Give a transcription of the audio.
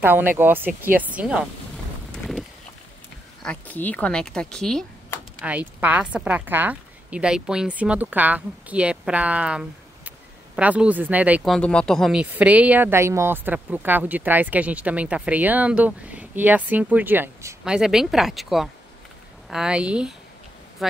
Tá o negócio aqui assim, ó. Aqui, conecta aqui, aí passa pra cá e daí põe em cima do carro, que é pras luzes, né? Daí quando o motorhome freia, daí mostra pro carro de trás que a gente também tá freando e assim por diante. Mas é bem prático, ó. Aí vai.